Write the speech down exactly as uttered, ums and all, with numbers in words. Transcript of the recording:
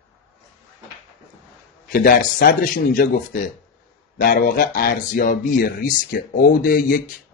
که در صدرشون اینجا گفته در واقع ارزیابی ریسک عود یک.